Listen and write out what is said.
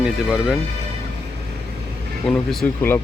নিতে পারবেন, কোনো কিছুই খোলা।